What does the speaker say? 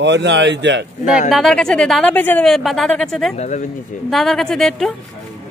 না, এই দেখ। দেখ, দাদার কাছে দে, দাদা বেঁচে দেবে, বা দাদার কাছে দে। দাদা বেঁচেছে। দাদার কাছে দে একটু।